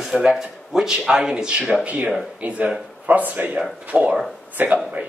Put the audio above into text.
Select which iUnits should appear in the first layer or second layer.